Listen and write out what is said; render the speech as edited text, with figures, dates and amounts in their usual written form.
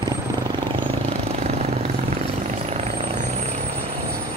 (no speech)